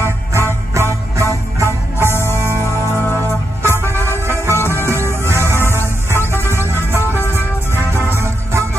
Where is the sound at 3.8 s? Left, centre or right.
Left.